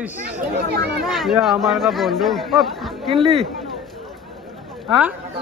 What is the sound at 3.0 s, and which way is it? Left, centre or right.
Speech, centre.